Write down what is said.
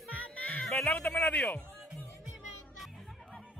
¿Verdad que usted me la dio?